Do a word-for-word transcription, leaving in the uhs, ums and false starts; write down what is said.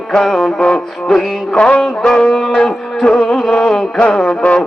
খাবো, দুই কদমে চুমু খাবো।